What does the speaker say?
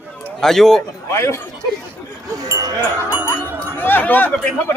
อายุ ไว้ โดนก็เป็นธรรม